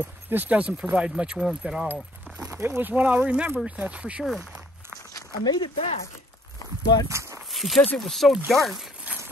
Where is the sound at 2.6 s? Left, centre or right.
Right.